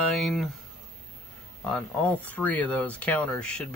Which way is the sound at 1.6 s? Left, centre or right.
Centre.